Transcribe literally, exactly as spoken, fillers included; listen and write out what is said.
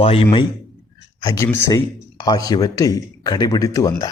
வாய்மை, அகிம்சை ஆகியவற்றை கடைபிடித்து வந்தார்.